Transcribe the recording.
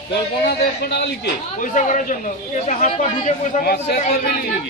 কল্পনা 150 টাকা লিখে পয়সা করার জন্য এসে হাত পা ঢুকে পয়সা শেষ করবি।